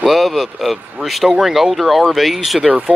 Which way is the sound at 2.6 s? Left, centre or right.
Right.